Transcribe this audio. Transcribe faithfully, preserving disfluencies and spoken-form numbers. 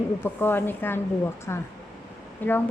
อุปกรณ์ในการบวกค่ะ ไปลอง